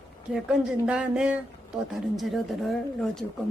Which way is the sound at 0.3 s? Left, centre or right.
Centre.